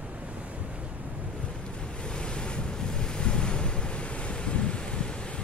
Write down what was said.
(no speech)